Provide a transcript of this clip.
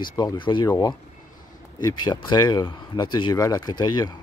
Sports de Choisy-le-Roi. Et puis après, la TGV à Créteil.